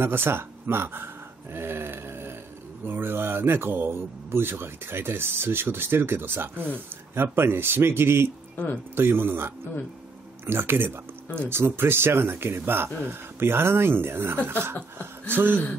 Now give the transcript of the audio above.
なかさ、まあ、俺はね、こう、文章書いて書いたりする仕事してるけどさ、やっぱりね、締め切りというものがなければ、そのプレッシャーがなければ、やらないんだよね、なかなか。そういう。